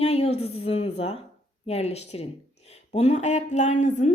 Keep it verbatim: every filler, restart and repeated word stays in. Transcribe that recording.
Yıldızınıza yerleştirin. Bunu ayaklarınızın